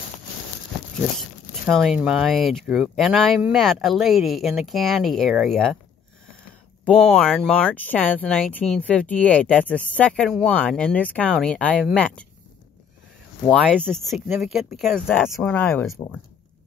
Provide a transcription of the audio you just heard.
Just telling my age group. And I met a lady in the Candy area, born March 10th, 1958. That's the second one in this county I have met. Why is it significant? Because that's when I was born.